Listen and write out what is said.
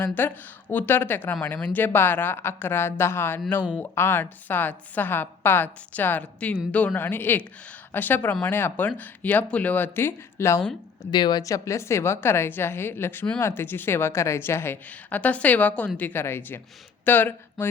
नंतर उतरत्या क्रमाने म्हणजे 12, 11, 10, 9, 8, 7, 6, 5, 4, 3, 2 आणि 1 अशाप्रमाणे आपण या फुलवाती लावून देवाची आपल्या सेवा करायची आहे, लक्ष्मी मातेची सेवा करायची आहे. आता सेवा कोणती करायची तर मग.